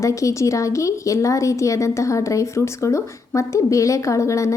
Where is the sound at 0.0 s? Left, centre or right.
Left.